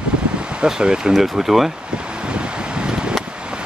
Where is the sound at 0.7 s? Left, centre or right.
Centre.